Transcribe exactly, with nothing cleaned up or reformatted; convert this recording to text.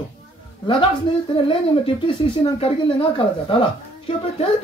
लद्दाख ने तेने लेने में डिप्टी सीसी ना करगिल ने ना कला जाता ला क्यों पे।